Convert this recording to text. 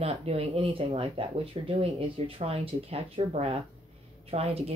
Not doing anything like that. What you're doing is you're trying to catch your breath, trying to get